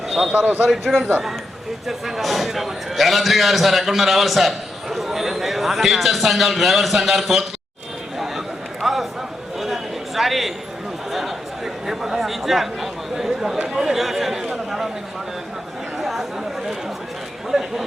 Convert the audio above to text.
Sir sir ఒకసారి ఇటు చూడండి సార్. యాలాద్రి గారు సార్ ఎక్కడున్నా రావాలి సార్. టీచర్ సంఘాలు, డ్రైవర్ సంఘాలు, ఫోర్త్.